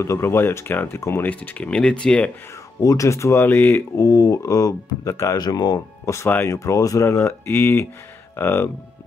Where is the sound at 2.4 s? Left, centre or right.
Left.